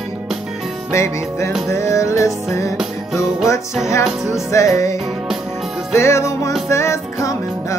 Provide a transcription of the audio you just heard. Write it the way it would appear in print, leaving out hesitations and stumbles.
Maybe then they'll listen to what you have to say, 'cause they're the ones that's coming up.